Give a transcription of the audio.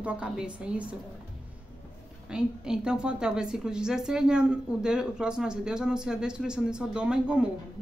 Tua cabeça, é isso? Então, até o versículo 16, né? O próximo vai ser: Deus anuncia a destruição de Sodoma e Gomorra.